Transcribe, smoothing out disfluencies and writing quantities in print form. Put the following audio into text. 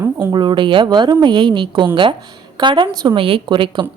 உங்களுடைய வறுமையை நீக்குங்க, கடன் சுமையை குறைக்கும்.